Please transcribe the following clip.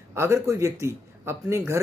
अगर कोई व्यक्ति अपने घर